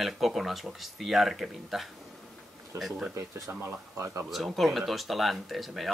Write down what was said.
Meille kokonaislogistisesti järkevintä. Se on suurin piirtein samalla aikavyöhykkeellä. Se on 13 länteen se meidän.